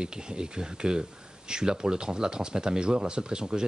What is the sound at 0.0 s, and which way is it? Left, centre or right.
Speech, right.